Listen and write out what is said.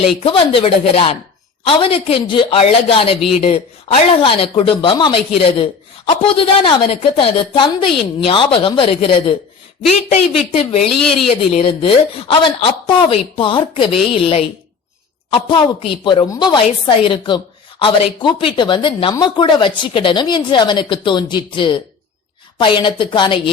நிலைக்கு வந்து விடுகிறான். அவனுக்கென்று அழகான வீடு, அழகான குடும்பம் அமைகிறது. அப்போதுதான் அவனுக்கு தனது தந்தையின் ஞாபகம் வருகிறது. வீட்டை விட்டு வெளியேறியதிலிருந்து அவன் அப்பாவை பார்க்கவே இல்லை. அப்பாவுக்கு இப்போ ரொம்ப வயசாயிருக்கும், அவரை கூப்பிட்டு வந்து நம்ம கூட வச்சுக்கிடணும் என்று அவனுக்கு தோன்றிற்று. பயணத்துக்கான